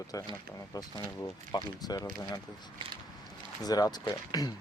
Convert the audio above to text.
То я, напевно, просто міг би впадло це зайнятися зарядкою.